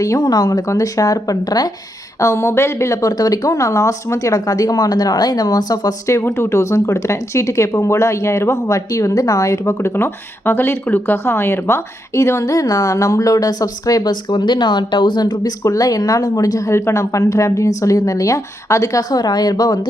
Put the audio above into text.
நான் உங்களுக்கு வந்து ஷேர் பண்ணுறேன். மொபைல் பில்லை பொறுத்த வரைக்கும் நான் லாஸ்ட் மந்த் எனக்கு அதிகமானதுனால இந்த மாதம் ஃபஸ்ட் டேவும் 2000 கொடுத்துட்டேன். சீட்டுக்கு எப்பவும் போல் 5000 ரூபா, வட்டி வந்து நான் 1000 ரூபா கொடுக்கணும். மகளிர் குழுக்காக 1000 ரூபா. இது வந்து நான் நம்மளோட சப்ஸ்கிரைபர்ஸ்க்கு வந்து நான் 1000 ருபீஸ்க்குள்ளே என்னால் முடிஞ்ச ஹெல்ப்பை நான் பண்ணுறேன் அப்படின்னு சொல்லியிருந்தேன் இல்லையா, அதுக்காக ஒரு 1000 ரூபா வந்து.